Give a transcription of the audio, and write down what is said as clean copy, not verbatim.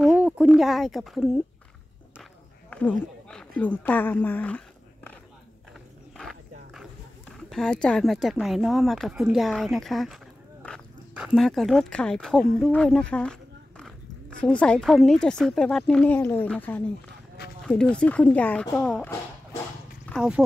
โอ้คุณยายกับคุณ หลวงตามา พระอาจารย์มาจากไหนเนาะมากับคุณยายนะคะ มากับรถขายพรมด้วยนะคะ สงสัยพรมนี้จะซื้อไปวัดแน่ๆเลยนะคะนี่ ไปดูซิคุณยายก็ เอาพรม